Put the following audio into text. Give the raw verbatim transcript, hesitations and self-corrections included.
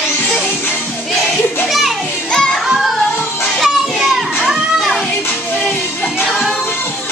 Baby, baby, oh, baby, oh, baby, oh.